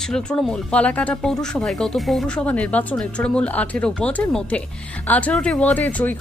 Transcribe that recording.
ছিল তৃণমূল। ফালাকাটা পৌরসভায় গত পৌরসভা নির্বাচনে তৃণমূল 18 ওয়ার্ডের মধ্যে 18টি ওয়ার্ডে জয়ী।